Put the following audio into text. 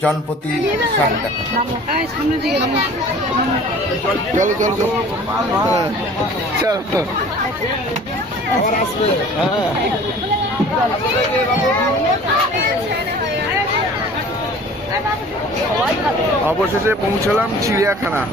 জনপ্রতি 60 টাকা। চলো চলো চলো, হ্যাঁ, চলো। আবার আসবে। হ্যাঁ। অবশেষে পৌঁছলাম চিড়িয়াখানা।